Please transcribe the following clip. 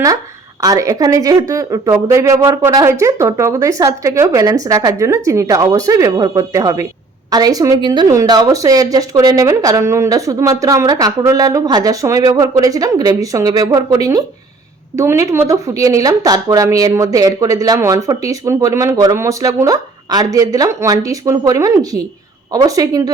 না। আর এখানে যেহেতু টক দই ব্যবহার করা হয়েছে, তো টক দই স্বাদটাকেও ব্যালেন্স রাখার জন্য চিনিটা অবশ্যই ব্যবহার করতে হবে। আর এই সময় কিন্তু নুনটা অবশ্যই অ্যাডজাস্ট করে নেবেন, কারণ নুনটা শুধুমাত্র আমরা কাঁকরোল আলু ভাজার সময় ব্যবহার করেছিলাম, গ্রেভির সঙ্গে ব্যবহার করিনি। 2 মিনিট মতো ফুটিয়ে নিলাম। তারপর আমি এর মধ্যে অ্যাড করে দিলাম 1/4 স্পুন পরিমাণ গরম মশলা গুঁড়ো, আর দিয়ে দিলাম 1 স্পুন পরিমাণ ঘি। অবশ্যই কিন্তু।